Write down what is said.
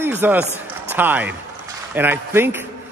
Leaves us tied. And I think